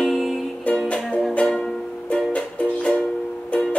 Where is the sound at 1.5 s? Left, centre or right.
Centre.